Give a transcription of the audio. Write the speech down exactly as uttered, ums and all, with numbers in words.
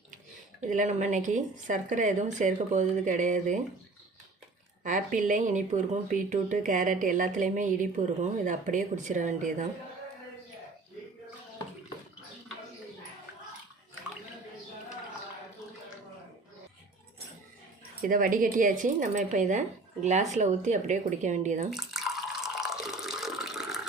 இதில் நம்ம இன்றைக்கி சர்க்கரை எதுவும் சேர்க்க போகிறது கிடையாது. ஆப்பிள்லேயும் இனிப்பு இருக்கும், பீட்ரூட்டு, கேரட் எல்லாத்துலேயுமே இனிப்பு இருக்கும். இதை அப்படியே குடிச்சிட வேண்டியதுதான். இதை வடிகட்டியாச்சு. நம்ம இப்போ இதை கிளாஸில் ஊற்றி அப்படியே குடிக்க வேண்டியதுதான்.